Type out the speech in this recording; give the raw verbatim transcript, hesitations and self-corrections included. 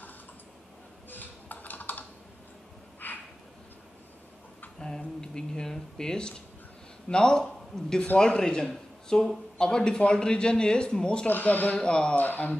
I am giving here paste. Now default region. So our default region is most of the other, uh, I'm